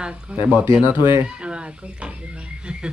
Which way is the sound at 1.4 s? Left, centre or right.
Right.